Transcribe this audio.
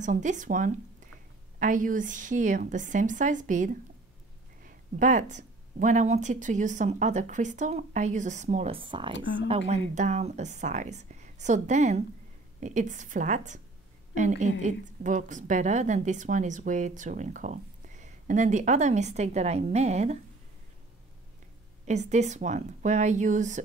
So on this one, I use here the same size bead, but when I wanted to use some other crystal, I use a smaller size. I went down a size. So then it's flat and it works better than this one is way too wrinkled. And then the other mistake that I made is this one, where I use